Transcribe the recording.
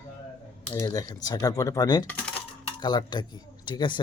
এই দেখেন ছাকার পরে পানির কালারটা কি, ঠিক আছে।